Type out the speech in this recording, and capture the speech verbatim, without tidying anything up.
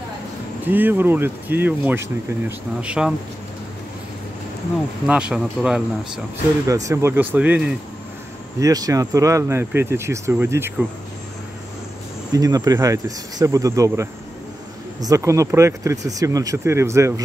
Киев рулит, Киев мощный, конечно. Ашан, ну, наше натуральное все. Все, ребят, всем благословений. Ешьте натуральное, пейте чистую водичку. И не напрягайтесь, все буде добре. Законопроект тридцять сім нуль чотири вже.